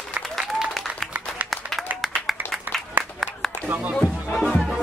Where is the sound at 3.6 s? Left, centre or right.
Right.